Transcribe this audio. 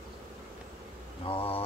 아.